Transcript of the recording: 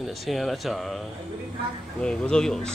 Xe đã chở người có dấu hiệu.